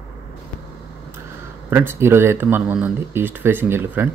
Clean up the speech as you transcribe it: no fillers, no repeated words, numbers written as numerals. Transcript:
Friends, ఈరోజు అయితే మన ముందుంది ఈస్ట్ ఫేసింగ్ ఇల్లు ఫ్రెండ్స్.